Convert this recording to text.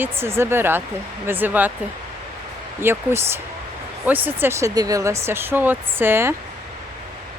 Звідси забирати, визивати якусь. Ось оце ще дивилася, що це?